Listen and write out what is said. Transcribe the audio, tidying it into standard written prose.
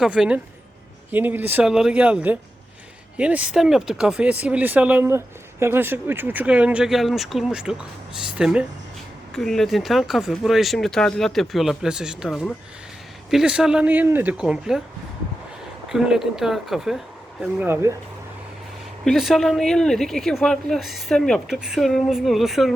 Kafenin yeni bilgisayarları geldi. Yeni sistem yaptık kafeye. Eski bilgisayarlarını yaklaşık 3,5 ay önce gelmiş kurmuştuk sistemi. Güllet İnternet Kafe. Burayı şimdi tadilat yapıyorlar PlayStation tarafını. Bilgisayarlarını yeniledik komple. Güllet İnternet Kafe. Emre abi. Bilgisayarlarını yeniledik. İki farklı sistem yaptık. Serverımız burada. Server